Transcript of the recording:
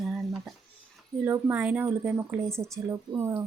అనమాట. ఈలోపు మా ఆయన ఉల్లిపాయ ముక్కలు వేసి వచ్చేలోపు.